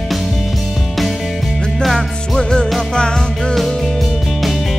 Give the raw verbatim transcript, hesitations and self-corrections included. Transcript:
And that's where I found her.